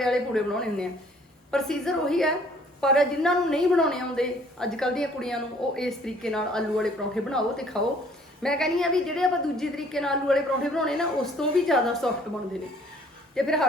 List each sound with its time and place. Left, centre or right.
0.0 s a woman's voice: centre
13.3 s a woman's voice: centre